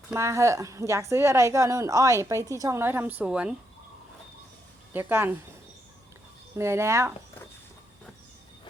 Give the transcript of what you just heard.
มาเหอะ อยากซื้ออะไรก็นู่นอ้อยไปที่ช่องน้อยทำสวน เดี๋ยวกัน เหนื่อยแล้ว